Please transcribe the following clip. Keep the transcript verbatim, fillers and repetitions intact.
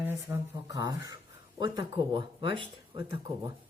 Зараз вам покажу. Отаково, бачите, отаково.